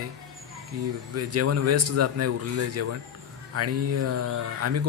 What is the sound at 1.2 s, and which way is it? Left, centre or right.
Speech, right.